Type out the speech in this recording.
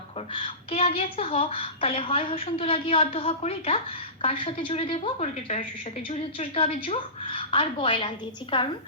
অক্ষর। কে আগে আছে? হ। তাহলে হয় হসন্ত লাগিয়ে অর্ধ হ করে এটা কার সাথে জুড়ে দেবো? বর্গের জয়ের সাথে জুড়ে উচ্চারিত হবে জুহ। আর বয় লাল দিয়েছি কারণ।